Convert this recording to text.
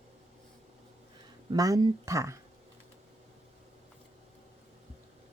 많다.